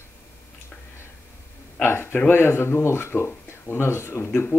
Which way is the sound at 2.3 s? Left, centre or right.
Left.